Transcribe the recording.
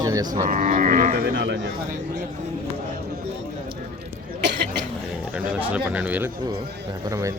చేస్తున్నారు? మరి 2,12,000కు వ్యాపారం అయింది.